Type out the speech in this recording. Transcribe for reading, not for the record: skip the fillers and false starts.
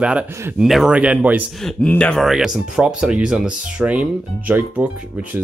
About it. Never again, boys. Never again. Some props that I use on the stream. Joke book, which is